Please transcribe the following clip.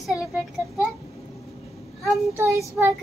Celebrate करते हैं। हम तो इस बार।